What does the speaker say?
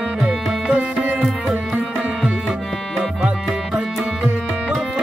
तो सिर्फ इतनी वफा के बदले।